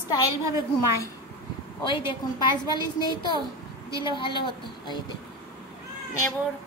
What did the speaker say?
স্টাইলভাবে ঘুমায়। ওই দেখুন, পাশ বালিশ নেই তো, দিলে ভালো হতো। ওই দেখুন নেবুর।